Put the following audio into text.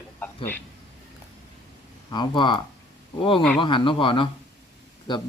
ครับ เอาพ่อ โอ้ งวดว่างหันเนาะพ่อเนาะ เกือบ